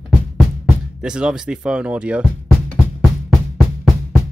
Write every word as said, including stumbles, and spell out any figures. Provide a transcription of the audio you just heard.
This is obviously phone audio.